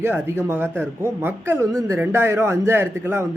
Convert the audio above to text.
அதிகமாக தான் இருக்கும். மக்கள் வந்து இந்த 2000 5000த்துக்கெல்லாம் வந்து.